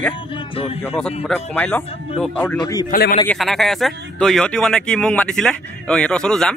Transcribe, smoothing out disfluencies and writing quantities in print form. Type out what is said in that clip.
তো সিহঁতৰ ওচৰত সোমাই লওঁ। তো আৰু নদী ইফালে মানে কি খানা খাই আছে। তো ইহঁতিও মানে কি মোক মাতিছিলে, তো সিহঁতৰ ওচৰতো যাম।